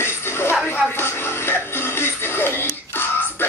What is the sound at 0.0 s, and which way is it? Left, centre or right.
Television, left.